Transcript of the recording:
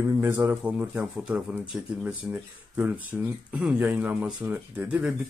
Mezara konulurken fotoğrafının çekilmesini, görüntüsünün yayınlanmasını dedi ve bütün